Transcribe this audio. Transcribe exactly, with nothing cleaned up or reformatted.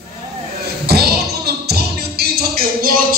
God want to turn you into a world.